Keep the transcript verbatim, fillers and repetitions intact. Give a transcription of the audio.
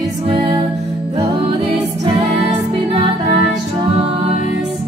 Well, though this test be not thy choice.